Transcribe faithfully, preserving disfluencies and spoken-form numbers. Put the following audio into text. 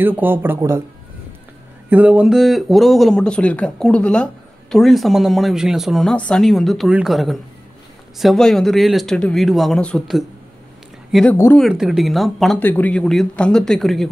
கோவப்படக்கூடாது. இதில் வந்து உறவுகளை மட்டும் சொல்லியிருக்கேன். கூடுதலாக தொழில் சம்மந்தமான விஷயங்களை சொல்லணும்னா சனி வந்து தொழில்காரகன், செவ்வாய் வந்து ரியல் எஸ்டேட்டு, வீடு, வாகனம், சொத்து. இதே குரு எடுத்துக்கிட்டிங்கன்னா பணத்தை குறிக்கக்கூடியது, தங்கத்தை குறிக்க.